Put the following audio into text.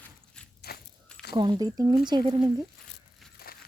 കോൺക്രീറ്റെങ്കിലും ചെയ്തിരുന്നെങ്കിൽ.